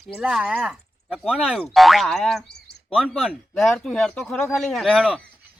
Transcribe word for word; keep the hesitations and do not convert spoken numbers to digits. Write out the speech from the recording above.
પેલા આયા. એ કોણ આવ્યું? પેલા આયા. કોણ પણ? લે હેડ, તું હેડ તો ખરો ખાલી હેડ. લે હેડો.